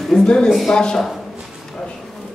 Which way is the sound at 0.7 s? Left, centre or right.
Centre.